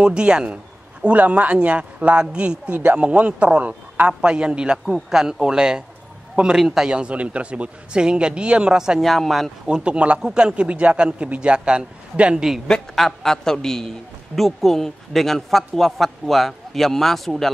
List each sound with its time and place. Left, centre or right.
0.0 s a man's voice: centre
9.0 s a man's voice: centre
9.7 s a man's voice: centre
12.6 s a man's voice: centre